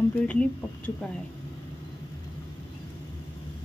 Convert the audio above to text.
Completely पक चुका है।